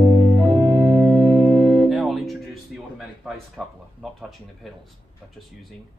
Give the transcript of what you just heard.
Now I'll introduce the automatic bass coupler, not touching the pedals, but just using